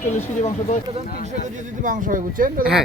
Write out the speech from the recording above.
40 KG মাংস তো 300 KG যদি মাংস হয়, বুঝছেন? হ্যাঁ।